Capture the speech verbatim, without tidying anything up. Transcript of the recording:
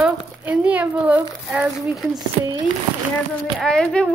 In the envelope, as we can see, we have something I have been